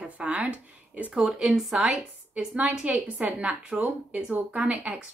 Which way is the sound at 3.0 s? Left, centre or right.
Right.